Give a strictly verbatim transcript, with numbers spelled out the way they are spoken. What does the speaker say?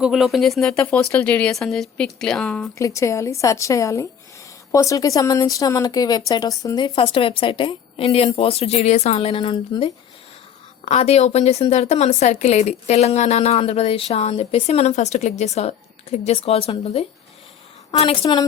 Google open చేసిన తర్వాత postal GDS అని చెప్పి క్లిక్ చేయాలి, సెర్చ్ చేయాలి. పోస్టల్కి సంబంధించిన మనకి వెబ్సైట్ వస్తుంది. First వెబ్సైటే Indian post GDS online అని ఉంటుంది. అది ఓపెన్ చేసిన తర్వాత మన సర్కిల్ ఏది, తెలంగాణ, ఆంధ్రప్రదేశ్ అని చెప్పేసి మనం ఫస్ట్ క్లిక్ చేసుకో క్లిక్ చేసుకోవాల్సి ఉంటుంది. నెక్స్ట్ మనం.